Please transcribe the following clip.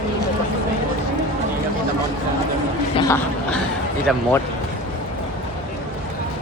นี่ก็มีแต่มด มีแต่มด